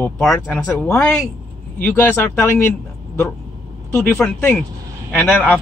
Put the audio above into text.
Parts, and I said, why you guys are telling me the two different things? And then